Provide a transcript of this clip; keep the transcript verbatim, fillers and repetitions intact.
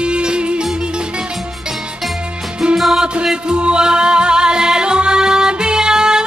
Notre étoile est loin, bien.